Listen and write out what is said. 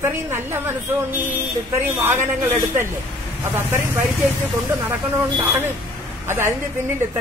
ഇത്രയും നല്ല മനസ്സുകൊണ്ട് ഇത്രയും വാഹനങ്ങൾ എടുത്തല്ലേ, അത് അത്രയും പരിചയിച്ച് കൊണ്ട് നടക്കണോണ്ടാണ് അത് അതിന്റെ പിന്നിൽ.